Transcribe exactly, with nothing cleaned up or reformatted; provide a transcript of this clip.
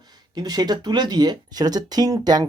কিন্তু সেটা তুলে দিয়ে সেটা হচ্ছে থিঙ্ক ট্যাঙ্ক।